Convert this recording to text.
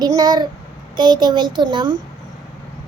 డిన్నర్కి అయితే వెళ్తున్నాం.